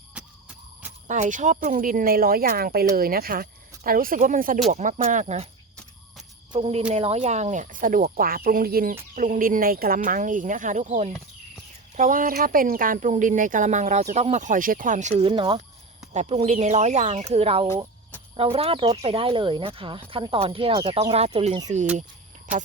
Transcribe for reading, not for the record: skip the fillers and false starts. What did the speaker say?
ต่ายชอบปรุงดินในล้อยางไปเลยนะคะ แต่รู้สึกว่ามันสะดวกมากๆนะ ปรุงดินในล้อยางเนี่ยสะดวกกว่าปรุงดินในกระมังอีกนะคะ ทุกคน เพราะว่าถ้าเป็นการปรุงดินในกระมังเราจะต้องมาคอยเช็คความชื้นเนาะแต่ปรุงดินในล้อยางคือเราราดรดไปได้เลยนะคะ ขั้นตอนที่เราจะต้องราดจุลินทรีย์ผ